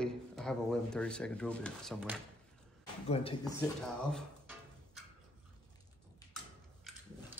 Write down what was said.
I have a 11/32 drill bit somewhere. Go ahead and take this zip tie off.